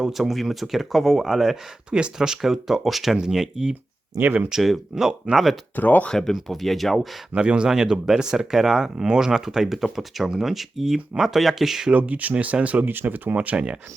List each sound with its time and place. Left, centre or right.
0.1 s speech: centre
1.9 s speech: right; by 5.5 s centre
5.7 s speech: left
6.1 s speech: centre
6.5 s speech: centre
7.3 s speech: right
7.7 s speech: centre
11.9 s speech: right
12.9 s speech: right